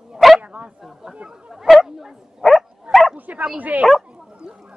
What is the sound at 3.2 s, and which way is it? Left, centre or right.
Bow-wow, right.